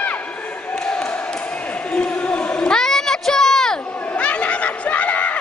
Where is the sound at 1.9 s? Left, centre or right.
Left.